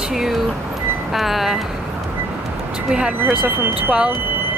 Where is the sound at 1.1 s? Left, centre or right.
Centre.